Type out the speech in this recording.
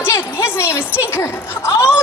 Did, and his name is Tinker. Oh,